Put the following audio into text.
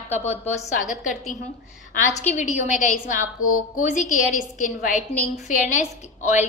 आपका बहुत बहुत स्वागत करती हूँ। आज की वीडियो में गाइस मैं आपको Kozicare skin whitening fairness oil।